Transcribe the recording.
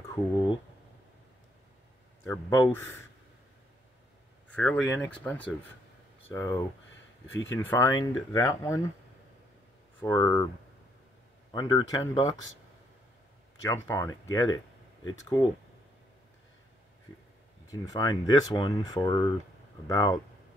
Cool. They're both fairly inexpensive. So if you can find that one for under 10 bucks, jump on it, get it. It's cool. If you can find this one for about